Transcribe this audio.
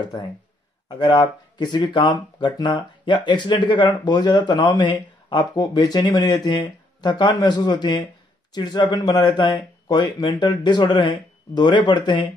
करता है। अगर आप किसी भी काम, घटना या एक्सीडेंट के कारण बहुत ज़्यादा तनाव में हैं, आपको बेचैनी बनी रहती है, थकान महसूस होती है, चिड़चिड़ापन बना रहता है, कोई मेंटल डिसऑर्डर है, दौरे पड़ते हैं।